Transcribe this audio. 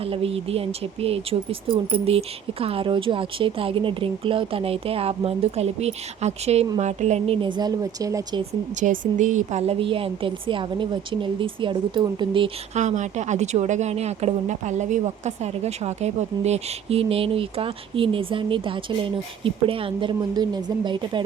పల్లవి ఇది అని చెప్పి చూపిస్తూ ఉంటుంది. ఇక ఆ రోజు అక్షయ్ తాగిన డ్రింక్లో తనైతే ఆ మందు కలిపి అక్షయ్ మాటలన్నీ నిజాలు వచ్చేలా చేసింది ఈ పల్లవియే అని తెలిసి అవని వచ్చి నిలదీసి అడుగుతూ ఉంటుంది. ఆ మాట అది చూడగానే అక్కడ ఉన్న పల్లవి ఒక్కసారిగా షాక్ అయిపోతుంది. నేను ఇక ఈ నిజాన్ని దాచలేను, ఇప్పుడే అందరి ముందు నిజం బయట.